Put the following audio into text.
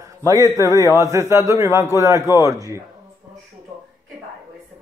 Ma che te frega, ma se sta a dormire manco te ne accorgi. Uno sconosciuto che pare volesse.